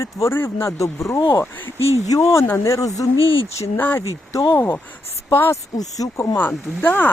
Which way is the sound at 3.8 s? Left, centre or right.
Left.